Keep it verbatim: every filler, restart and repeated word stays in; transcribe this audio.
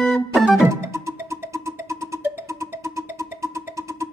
(no speech)